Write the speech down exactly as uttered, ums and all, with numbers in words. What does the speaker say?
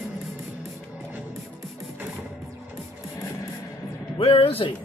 Where is he?